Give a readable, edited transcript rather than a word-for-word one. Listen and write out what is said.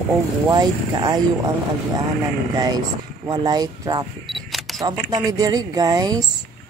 Og wide kaayo ang agianan, guys. Walay traffic. So abot nami diri, guys.